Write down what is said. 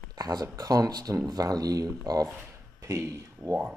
has a constant value of P1.